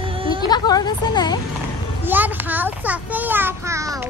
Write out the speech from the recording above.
নিকিবা ঘৰত আছে নাই? ইয়াত হাউচ আছে, ইয়াত হাউচ।